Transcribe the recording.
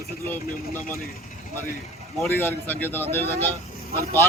పరిస్థితిలో మేము ఉన్నామని మరి మోడీ గారికి సంకేతాలు. అదేవిధంగా మరి.